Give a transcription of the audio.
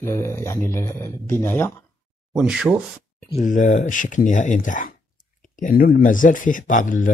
يعني البناية ونشوف الشكل النهائي نتاعها، لأنه مازال فيه بعض.